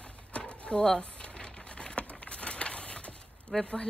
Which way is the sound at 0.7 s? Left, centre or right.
Left.